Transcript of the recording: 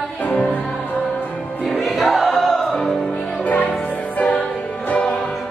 Here we go! In practice, it's not.